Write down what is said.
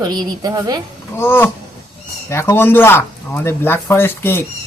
ছড়িয়ে দিতে হবে। ও দেখো বন্ধুরা, আমাদের black forest cake.